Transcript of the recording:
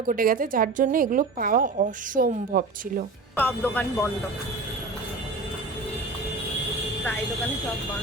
ঘটে গেছে, যার জন্য এগুলো পাওয়া অসম্ভব ছিল। সব দোকান বন্ধ, প্রায় দোকানে সব বন্ধ।